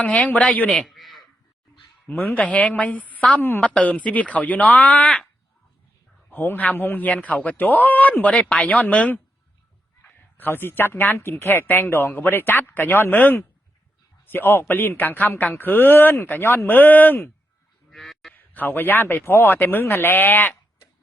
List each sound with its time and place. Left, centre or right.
0.2 s speech: centre
0.7 s a sound: centre
2.0 s speech: left
6.3 s speech: left
17.9 s honk: centre
18.3 s speech: left